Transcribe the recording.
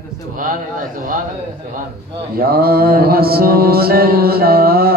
سبحان الله، سبحان الله، سبحان الله. یا رسول اللہ۔